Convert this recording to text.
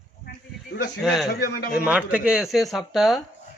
হ্যাঁ, এই মাঠ থেকে এসে সাপটা।